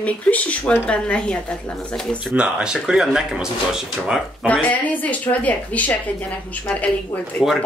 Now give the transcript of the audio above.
Még plüss is volt benne, hihetetlen az egész. Na, és akkor jön nekem az utolsó csomag. Na, elnézést, hölgyek, viselkedjenek, most már elég volt.